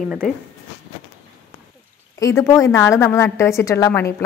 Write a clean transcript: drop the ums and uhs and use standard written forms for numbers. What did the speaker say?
ചെയ്യുന്നത്. ഇതിപ്പോൾ ഇന്നാൾ നമ്മൾ നട്ട് വെച്ചിട്ടുള്ള മണി.